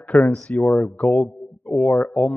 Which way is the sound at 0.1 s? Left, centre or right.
Left.